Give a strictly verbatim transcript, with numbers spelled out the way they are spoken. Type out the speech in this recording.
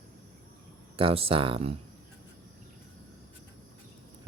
เก้าสาม